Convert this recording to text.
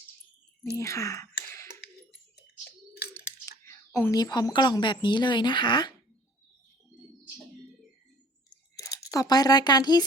นี่ค่ะ องค์นี้พร้อมกล่องแบบนี้เลยนะคะ ต่อไปรายการที่